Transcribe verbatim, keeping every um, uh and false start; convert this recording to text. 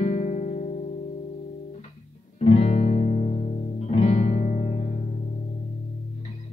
(no speech)